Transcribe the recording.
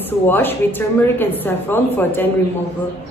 Wash with turmeric and saffron for tan removal.